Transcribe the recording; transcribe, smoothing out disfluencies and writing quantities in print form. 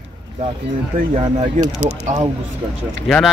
Dokumenti yanagi to avgustgacha. Yana.